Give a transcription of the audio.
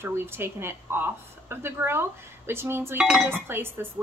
We've taken it off of the grill, which means we can just place this